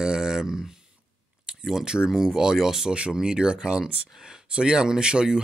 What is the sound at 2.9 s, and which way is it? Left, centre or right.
Speech, right.